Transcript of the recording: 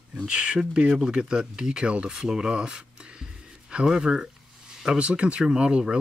And should be able to get that decal to float off. However, I was looking through Model